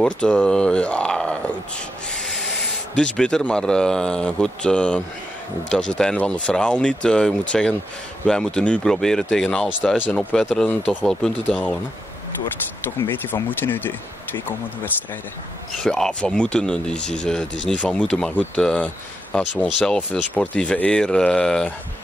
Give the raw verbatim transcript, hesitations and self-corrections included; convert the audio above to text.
Uh, ja, goed. Het is bitter, maar uh, goed, uh, dat is het einde van het verhaal niet. Uh, ik moet zeggen, wij moeten nu proberen tegen Aalst thuis en op Wetteren toch wel punten te halen. Hè. Het wordt toch een beetje van moeten nu, de twee komende wedstrijden. Ja, van moeten. Het is, het is niet van moeten, maar goed, uh, als we onszelf de sportieve eer uh,